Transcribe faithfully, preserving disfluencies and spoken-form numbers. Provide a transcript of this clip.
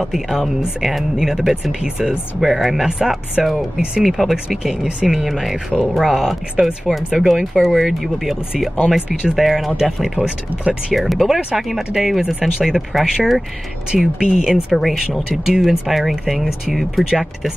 The ums and, you know, the bits and pieces where I mess up. So you see me public speaking, you see me in my full raw exposed form. So going forward, you will be able to see all my speeches there, and I'll definitely post clips here. But what I was talking about today was essentially the pressure to be inspirational, to do inspiring things, to project this